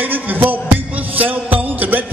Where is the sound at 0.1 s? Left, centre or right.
Right.